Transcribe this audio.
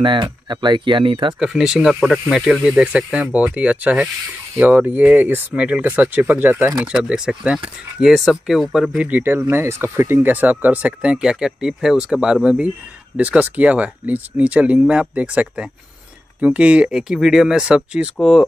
मैंने अप्लाई किया नहीं था। इसका फिनिशिंग और प्रोडक्ट मटेरियल भी देख सकते हैं, बहुत ही अच्छा है और ये इस मटेरियल के साथ चिपक जाता है। नीचे आप देख सकते हैं। ये सब के ऊपर भी डिटेल में इसका फिटिंग कैसे आप कर सकते हैं, क्या क्या टिप है उसके बारे में भी डिस्कस किया हुआ है। नीचे लिंक में आप देख सकते हैं, क्योंकि एक ही वीडियो में सब चीज़ को।